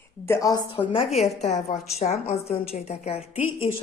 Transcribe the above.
De azt, hogy megérte vagy sem, azt döntsétek el ti, és